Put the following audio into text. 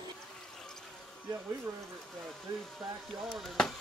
Yeah, we were over at Dude's backyard and.